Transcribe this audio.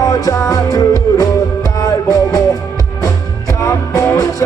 여자들은 날 보고 잠 못.